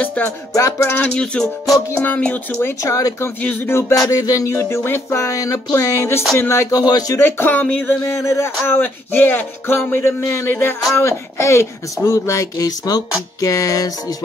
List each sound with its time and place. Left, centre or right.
0.0 s music: left
0.6 s speech: left
1.0 s music: centre
2.0 s speech: left
2.8 s speech: left
3.3 s speech: left
4.1 s music: left
5.3 s speech: left
6.3 s music: left
6.9 s speech: left
7.2 s speech: left
7.8 s music: left
8.6 s music: left
11.0 s speech: left